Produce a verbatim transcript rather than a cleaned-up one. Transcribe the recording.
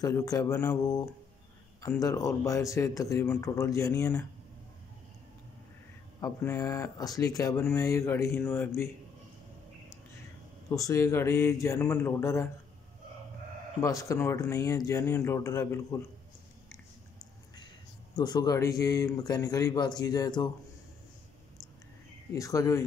का जो कैबिन है वो अंदर और बाहर से तकरीबन टोटल जेन्युइन है, अपने असली कैबिन में है ये गाड़ी हीनो एफ बी। दोस्तों ये गाड़ी जेन्युइन लोडर है, बस कन्वर्ट नहीं है, जेन्युइन लोडर है बिल्कुल। दोस्तों गाड़ी की मैकेनिकली बात की जाए तो इसका जो।